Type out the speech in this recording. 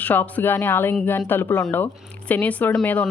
Shops కానీ ఆలయం కానీ తలుపులు ఉండవు. శనీశ్వరుడి మీద.